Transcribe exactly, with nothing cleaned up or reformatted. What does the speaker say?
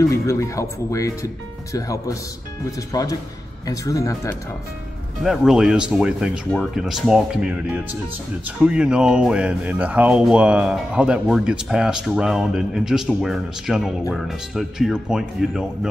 Really, really helpful way to, to help us with this project, and it's really not that tough. And that really is the way things work in a small community. It's, it's, it's who you know and, and how, uh, how that word gets passed around, and, and just awareness, general awareness. To, to your point, you don't know.